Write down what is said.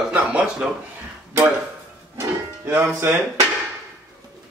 Not much though, but you know what I'm saying?